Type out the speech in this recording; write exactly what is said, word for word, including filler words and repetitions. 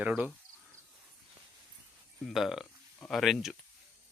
ಎರಡು the orange.